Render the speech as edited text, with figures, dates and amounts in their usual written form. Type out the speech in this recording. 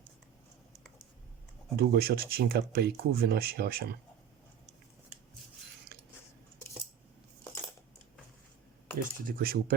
Długość odcinka P i Q wynosi 8. Jeszcze tylko się upewnię.